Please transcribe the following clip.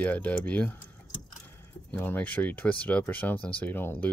You want to make sure you twist it up or something so you don't lose.